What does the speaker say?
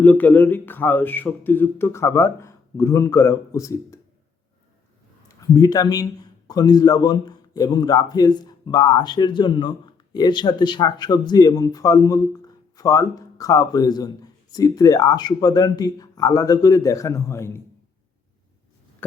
Kilocalorie শক্তিযুক্ত খাবার গ্রহণ করা উচিত। ভিটামিন, খনিজ লবণ এবং রাফেজ বা আঁশের জন্য এর সাথে শাকসবজি এবং ফলমূল ফল খাওয়া প্রয়োজন। চিত্রে আঁশ উপাদানটি আলাদা করে দেখানো হয়নি।